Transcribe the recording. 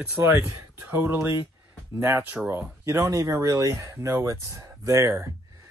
It's like totally natural. You don't even really know it's there.